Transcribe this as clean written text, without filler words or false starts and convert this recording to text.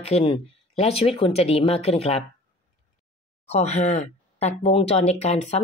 ขึ้น แล้วชีวิตคุณจะดีมากขึ้นครับ ข้อ 5 ตัดวงจรในการซ้ำ